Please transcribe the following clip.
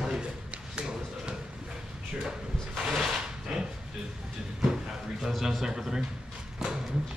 Seen a list of it. Sure. It was Did it have reach? That's Genesect for 3.